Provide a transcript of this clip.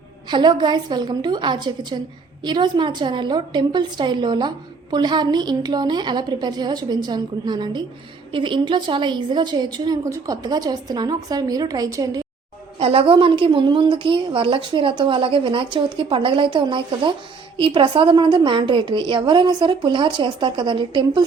Hello guys, welcome to RJ kitchen. ఈరోజు మన ఛానల్లో టెంపుల్ స్టైల్లోలా పులిహార్ని ఇంట్లోనే ఎలా ప్రిపేర్ చేయాలో చూపించాలనుకుంటున్నానండి. ఇది ఇంట్లో చాలా ఈజీగా చేయొచ్చు. నేను కొంచెం కొత్తగా చేస్తున్నాను, ఒకసారి మీరు ట్రై చేయండి. ఎలాగో మనకి ముందు ముందుకి వరలక్ష్మి వ్రతం అలాగే వినాయక చవితికి పండుగలు అయితే ఉన్నాయి కదా. ఈ ప్రసాదం అనేది మ్యాండేటరీ, ఎవరైనా సరే పులిహార చేస్తారు కదండి. టెంపుల్.